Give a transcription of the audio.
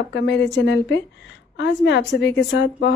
आपका मेरे चैनल पे। आज मैं आप सभी के साथ बहुत।